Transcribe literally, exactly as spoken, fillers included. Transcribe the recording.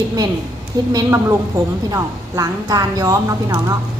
ทเมนต์ทรีทเมนต์บำรุงผมพี่น้องหลังการย้อมเนาะพี่น้องเนาะ